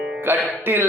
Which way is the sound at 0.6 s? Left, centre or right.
Right.